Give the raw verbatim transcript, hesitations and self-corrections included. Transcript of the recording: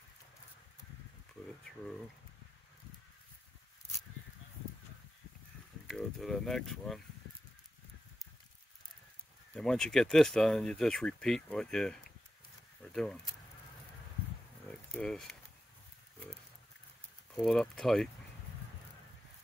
Put it through. And go to the next one. And once you get this done, you just repeat what you were doing. Like this, this. Pull it up tight.